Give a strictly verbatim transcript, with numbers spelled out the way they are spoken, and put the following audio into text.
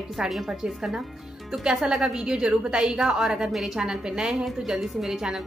की साड़ियाँ परचेज करना। तो कैसा लगा वीडियो जरूर बताइएगा, और अगर मेरे चैनल पे नए हैं तो जल्दी से मेरे चैनल को।